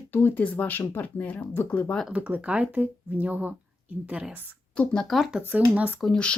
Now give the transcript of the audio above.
Фліртуйте з вашим партнером, викликайте в нього інтерес. Наступна карта – це у нас конюшина.